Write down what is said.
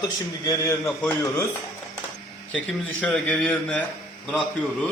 Şimdi geri yerine koyuyoruz. Kekimizi şöyle geri yerine bırakıyoruz.